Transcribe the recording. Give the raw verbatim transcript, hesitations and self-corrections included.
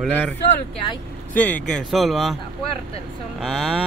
Hablar. El sol que hay. Sí, que el sol va. Está fuerte el sol. Ah.